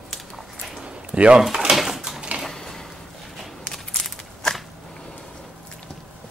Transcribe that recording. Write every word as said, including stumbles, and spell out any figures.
Yum.